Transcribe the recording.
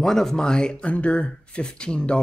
One of my under $15